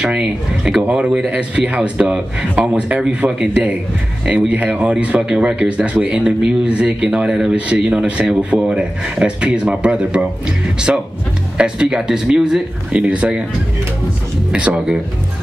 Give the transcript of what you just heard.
Train and go all the way to SP house, dog, almost every fucking day. And we had all these fucking records. That's what In the Music and all that other shit, you know what I'm saying, before all that. SP is my brother, bro. So, SP got this music. You need a second? It's all good.